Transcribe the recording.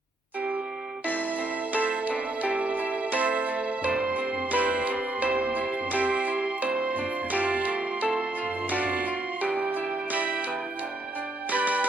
ก็